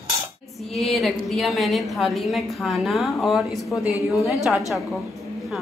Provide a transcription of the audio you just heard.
ये रख दिया मैंने थाली में खाना और इसको दे रही हूँ मैं चाचा को। हाँ।